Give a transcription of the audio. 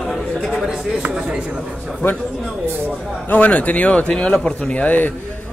¿Qué te parece eso? Bueno, no, bueno, he tenido la oportunidad de,